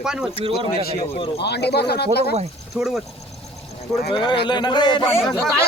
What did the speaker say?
अंडी बसा. थोडं. लय नका. काय?